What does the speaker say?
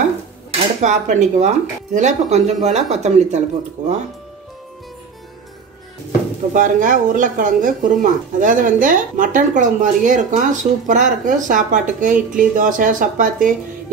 அடுப்பை ஆஃப் பண்ணிக்குவோம். இதில் இப்போ கொஞ்சம் போல் கொத்தமல்லி தழை போட்டுக்குவோம். இப்போ பாருங்கள், உருளைக்கிழங்கு குருமா, அதாவது வந்து மட்டன் குழம்பு மாதிரியே இருக்கும். சூப்பராக இருக்குது. சாப்பாட்டுக்கு இட்லி, தோசை, சப்பாத்தி.